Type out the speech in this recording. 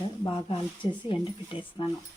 బాగా అలచేసి ఎండపెట్టేస్తున్నాను.